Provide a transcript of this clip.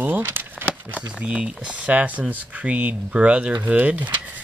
This is the Assassin's Creed Brotherhood.